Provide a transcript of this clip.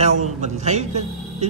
Theo mình thấy cái